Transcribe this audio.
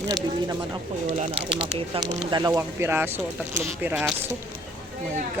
Niya, bili naman ako eh. Wala na ako makitang dalawang piraso o tatlong piraso. My God.